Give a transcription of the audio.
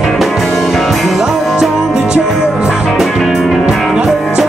I looked on the chairs and I looked.